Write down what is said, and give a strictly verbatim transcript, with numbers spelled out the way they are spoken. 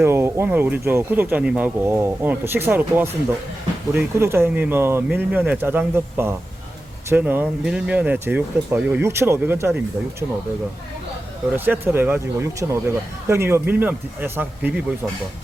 오늘 우리 저 구독자님하고 오늘 또 식사로 또 왔습니다. 우리 구독자 형님은 밀면에 짜장덮밥, 저는 밀면에 제육덮밥. 이거 육천오백 원짜리입니다. 육천오백 원. 이거 세트로 해가지고 육천오백 원. 형님, 이거 밀면 싹 비비 보이소 한번.